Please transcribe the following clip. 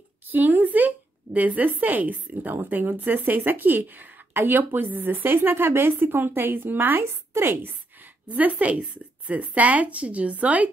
15, 16. Então, eu tenho 16 aqui. Aí, eu pus 16 na cabeça e contei mais 3. 16, 17, 18,